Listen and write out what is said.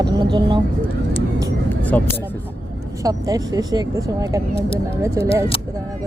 কাটানোর জন্য। সপ্তাহের শেষে। সপ্তাহের শেষে একটা সময় কাটানোর জন্য আমরা চলে আসি কোথাও না।